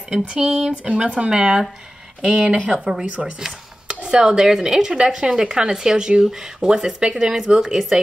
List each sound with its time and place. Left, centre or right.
0.3 s speech: centre
2.6 s speech: right
3.3 s dishes: centre
4.1 s speech: centre